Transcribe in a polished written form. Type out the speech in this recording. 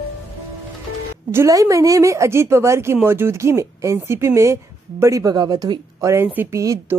जुलाई महीने में अजीत पवार की मौजूदगी में एनसीपी में बड़ी बगावत हुई और एनसीपी दो।